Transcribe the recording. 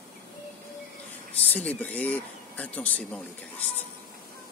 Célébrez intensément l'Eucharistie.